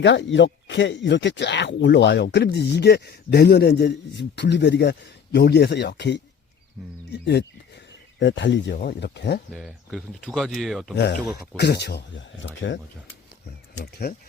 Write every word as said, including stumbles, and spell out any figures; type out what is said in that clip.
이렇게 이렇게 쫙 올라와요. 그럼 이제 이게 내년에 이제 블루베리가 여기에서 이렇게 음. 예, 예, 달리죠. 이렇게. 네. 그래서 이제 두 가지의 어떤 예, 목적을 갖고 그렇죠. 예, 이렇게 거죠. 이렇게.